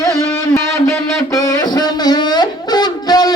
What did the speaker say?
సాధన కోసమే.